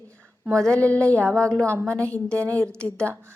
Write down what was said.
ಮೊದಲೆಲ್ಲ ಯಾವಾಗ್ಲೂ ಅಮ್ಮನ ಹಿಂದೆನೇ ಇರ್ತಿದ್ದ.